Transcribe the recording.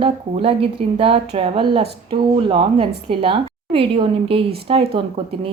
ಕೂಲಾಗಿದ್ರಿಂದ travel ಅಷ್ಟು long ಅನಿಸ್ಲಿಲ್ಲ. Video ನಿಮಗೆ ಇಷ್ಟ ಆಯಿತು ಅನ್ಕೋತೀನಿ.